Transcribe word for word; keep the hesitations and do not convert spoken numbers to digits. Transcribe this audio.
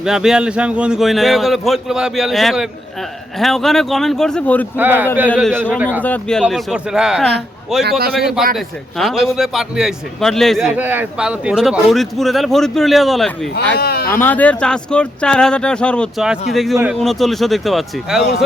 বিয়াল্লিশশো আমি কোনোদিন কই না। ফরিদপুর বাজার বিয়াল্লিশশো এক- করেন। হ্যাঁ, ওখানে কমেন্ট করছে ফরিদপুর বাজার বিয়াল্লিশশো, অমুক জায়গা বিয়াল্লিশশো। করছেন, হ্যাঁ। ওই বোতলে পাট নিয়েছে, হ্যাঁ? ওই বোতলে পাট নিয়ে আইছে। পাট নিয়ে আইছে। ওটা তো ফরিদপুরে, তাহলে ফরিদপুরে লিয়ে যাওয়া লাগবে। আমাদের চাষ কর চার হাজার টাকা সর্বোচ্চ, আজকে দেখছি উনচল্লিশশো দেখতে পাচ্ছি। হ্যাঁ।